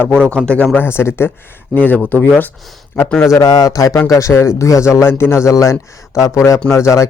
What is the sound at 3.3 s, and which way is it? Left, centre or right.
Speech, left.